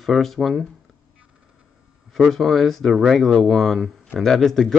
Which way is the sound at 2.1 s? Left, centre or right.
Centre.